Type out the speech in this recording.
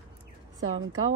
So mình có.